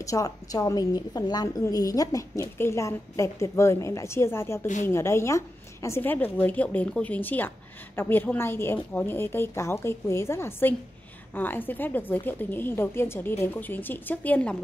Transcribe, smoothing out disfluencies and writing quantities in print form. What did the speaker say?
Chọn cho mình những phần lan ưng ý nhất này, những cây lan đẹp tuyệt vời mà em đã chia ra theo từng hình ở đây nhá. Em xin phép được giới thiệu đến cô chú anh chị ạ. Đặc biệt hôm nay thì em có những cái cây cáo, cây quế rất là xinh. Em xin phép được giới thiệu từ những hình đầu tiên trở đi đến cô chú anh chị. Trước tiên là một